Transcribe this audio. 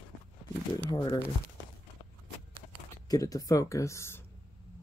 A bit harder to get it to focus.